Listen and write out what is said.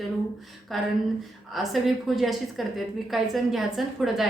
हूँ, कारण सगळी फौजी अशीच करतात, विकायचं आणि घ्यायचं आणि पुढं जायचं.